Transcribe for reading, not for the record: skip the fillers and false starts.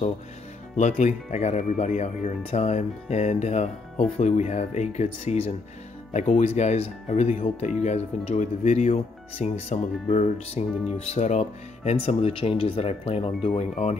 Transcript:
So luckily I got everybody out here in time, and hopefully we have a good season. Like always, guys, I really hope that you guys have enjoyed the video, seeing some of the birds, seeing the new setup, and some of the changes that I plan on doing on